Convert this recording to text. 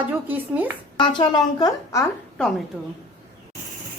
কাজু কিশমিশ, কাঁচা লঙ্কা আর টমেটো।